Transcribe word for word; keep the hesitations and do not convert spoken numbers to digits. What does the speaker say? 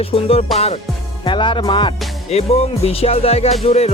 সুন্দর পার্ক, খেলার মাঠ এবং বিশাল জায়গা জুড়ে।